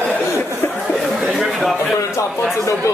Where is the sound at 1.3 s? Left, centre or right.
Centre.